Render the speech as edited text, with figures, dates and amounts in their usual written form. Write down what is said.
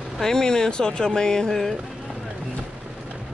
I ain't mean to insult your manhood.